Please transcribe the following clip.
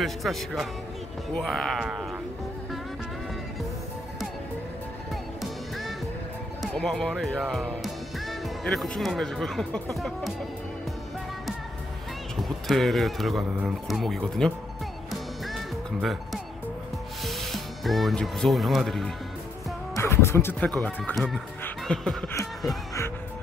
식사 시간. 우와, 어마어마하네. 야, 얘네 급식 먹네 지금. 저 호텔에 들어가는 골목이거든요. 근데 뭐 왠지 무서운 형아들이 손짓할 것 같은 그런.